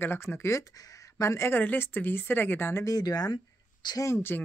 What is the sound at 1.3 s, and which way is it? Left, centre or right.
Speech, left.